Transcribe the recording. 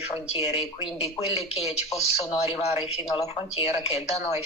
Frontiere, quindi quelli che ci possono arrivare fino alla frontiera, che da noi.